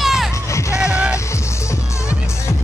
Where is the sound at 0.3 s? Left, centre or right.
Left.